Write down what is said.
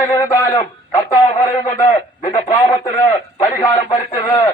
ഇരുന്നാലും കർത്താവ് പറയുന്നുണ്ട്, നിന്റെ പാപത്തിന് പരിഹാരം വരുത്തിയത്.